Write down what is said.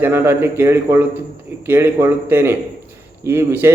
ಜನರಲ್ಲಿ ಕೇಳಿಕೊಳ್ಳುತ್ತೇನೆ. ಈ ವಿಷಯ.